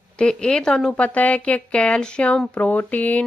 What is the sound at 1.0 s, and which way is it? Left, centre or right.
Speech, centre.